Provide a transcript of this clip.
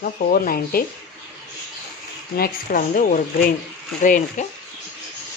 490. Next colour வந்து ஒரு க்ரீனுக்கு.